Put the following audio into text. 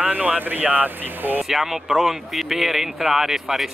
Adriatico. Siamo pronti per entrare e fare